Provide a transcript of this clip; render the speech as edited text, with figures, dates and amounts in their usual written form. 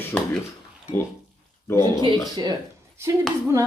Ekşi oluyor bu doğal olanlar. Bizimki ekşi, evet. Şimdi biz buna